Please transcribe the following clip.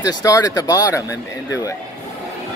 To start at the bottom and do it.